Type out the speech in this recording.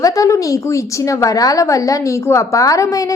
దేవతలు నీకు ఇచ్చిన వరాల వల్ల నీకు అపారమైన